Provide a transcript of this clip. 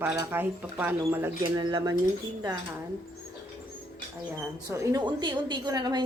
Para kahit papano malagyan ng laman yung tindahan. Ayan. So, inuunti-unti ko na naman.